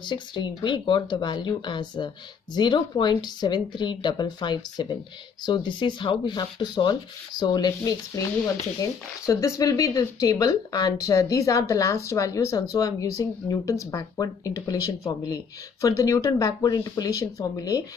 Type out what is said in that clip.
63, we got the value as 0.73557. So this is how we have to solve. So let me explain you once again. So this will be the table, and these are the last values, and so I'm using Newton's backward interpolation formulae. For the Newton backward interpolation formulae,